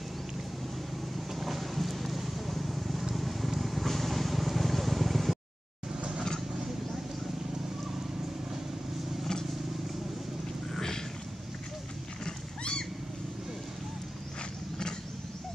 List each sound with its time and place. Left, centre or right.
1.3 s clip-clop: centre
3.2 s vehicle: centre
10.7 s a sound: centre
12.3 s wild animals: left